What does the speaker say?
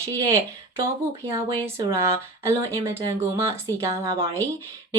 ရှိတဲ့တောပုဖျားပွဲဆိုတာအလွန်အင်မတန်ကိုမှစည်ကားလာပါတယ်။